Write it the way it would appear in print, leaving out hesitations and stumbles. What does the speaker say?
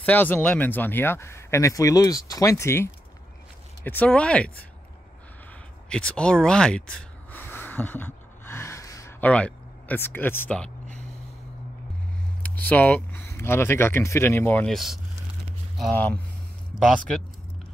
1,000 lemons on here, and if we lose 20, it's all right. It's all right. All right, let's start. So I don't think I can fit any more in this basket.